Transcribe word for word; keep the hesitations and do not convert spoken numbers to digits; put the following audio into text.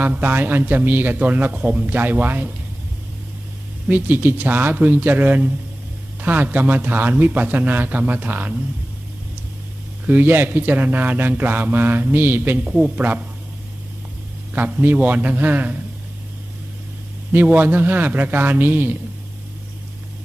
ามตายอันจะมีกับตนละข่มใจไว้ วิจิกิจฉาพึงเจริญ ธาตุกรรมฐานวิปัสสนากรรมฐาน คือแยกพิจารณาดังกล่าวมานี่เป็นคู่ปรับ กับนิวรณ์ทั้งห้า นิวรณ์ทั้งห้าประการนี้